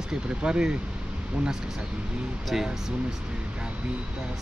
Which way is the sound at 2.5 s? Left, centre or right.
Centre.